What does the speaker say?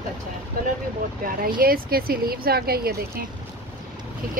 अच्छा है, कलर भी बहुत प्यारा है। ये इसके स्लीव्स आ गए, ये देखें, ठीक है।